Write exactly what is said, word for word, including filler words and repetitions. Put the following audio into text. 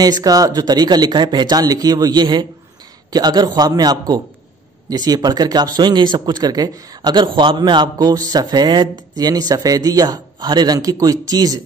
इसका जो तरीका लिखा है, पहचान लिखी है, वो ये है कि अगर ख्वाब में आपको, जैसे ये पढ़ करके आप सोएंगे सब कुछ करके, अगर ख्वाब में आपको सफ़ेद यानी सफ़ेदी या हरे रंग की कोई चीज़।